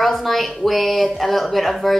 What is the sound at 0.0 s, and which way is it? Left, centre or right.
A woman's voice, centre.